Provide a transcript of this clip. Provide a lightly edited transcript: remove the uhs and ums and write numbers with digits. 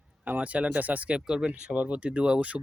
আমার চ্যানেলটা সাবস্ক্রাইব করবেন। সবার প্রতি দোয়া ও শুভ।